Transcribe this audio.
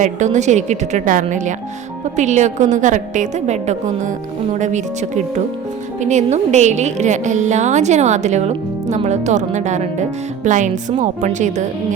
ബെഡൊന്നും ശരിക്കും ഇട്ടിട്ടുണ്ടായിരുന്നില്ല. അപ്പോൾ പില്ലൊക്കെ ഒന്ന് കറക്റ്റ് ചെയ്ത് ബെഡൊക്കെ ഒന്നുകൂടെ വിരിച്ചൊക്കെ ഇട്ടു. പിന്നെ എന്നും ഡെയിലി എല്ലാ ജനവാതിലുകളും നമ്മൾ തുറന്നിടാറുണ്ട്. ബ്ലൈൻഡ്സും ഓപ്പൺ ചെയ്ത്.